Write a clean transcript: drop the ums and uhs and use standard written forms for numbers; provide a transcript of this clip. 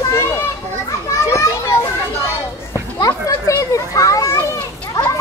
Two females. Let's go see the tiger.